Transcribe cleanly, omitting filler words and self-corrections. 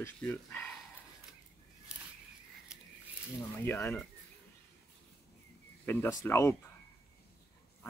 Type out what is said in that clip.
Beispiel. Nehmen wir mal hier eine. Wenn das Laub